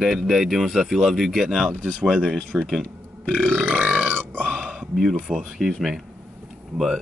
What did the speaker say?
Day to day doing stuff you love to do, getting out. This weather is freaking beautiful, excuse me. But